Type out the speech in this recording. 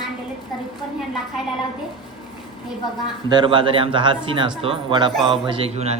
आणलेले तरी पण ह्यांना खायला लावते. हे बघा. दर बाजारी आमचा हाच सीन असतो, वडापाव भजे घेऊन.